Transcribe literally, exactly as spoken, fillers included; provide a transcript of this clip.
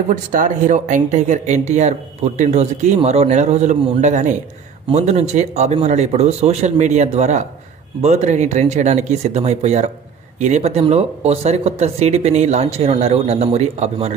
Bollywood star hero young tiger N T R పుట్టినరోజుకి మరో నెల రోజులు ఉండగానే ముందు నుంచే అభిమానులు ఇప్పుడు సోషల్ మీడియా ద్వారా బర్త్డేని ట్రెండ్ చేయడానికి సిద్ధమైపోయారు. ఈ నేపథ్యంలో ఓ సరికొత్త సీడీపీని లాంచ్ చేయనున్నారు నందమూరి అభిమానులు.